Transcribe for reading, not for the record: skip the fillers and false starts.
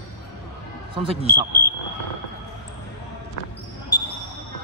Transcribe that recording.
深色20。